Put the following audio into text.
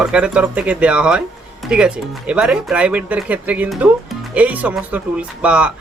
সরকারের তরফ থেকে দেওয়া হয়, ঠিক আছে। এবারে প্রাইভেটদের ক্ষেত্রে কিন্তু এই সমস্ত টুলস বা